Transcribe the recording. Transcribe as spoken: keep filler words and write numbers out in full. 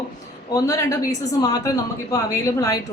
ഒന്നോ രണ്ടോ പീസസ് മാത്രമേ നമുക്കിപ്പോൾ അവൈലബിൾ ആയിട്ടുള്ളൂ.